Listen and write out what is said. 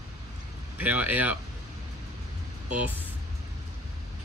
Power out, off.